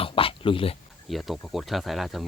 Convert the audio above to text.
เอาไปลุยเลยเหยื่อตกปรากฏช่างสายล่าจะมี